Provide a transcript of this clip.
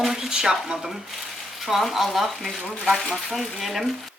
Onu hiç yapmadım. Şu an Allah mecbur bırakmasın diyelim.